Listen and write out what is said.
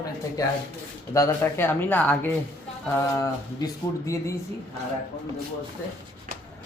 থেকে আর দাদাটাকে আমি না আগে বিস্কুট দিয়ে দিয়েছি, আর এখন দেবো হচ্ছে।